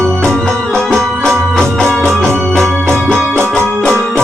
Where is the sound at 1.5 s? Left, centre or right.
Centre.